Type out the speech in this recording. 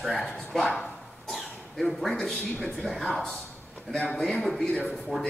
Scratches. But they would bring the sheep into the house, and that lamb would be there for 4 days.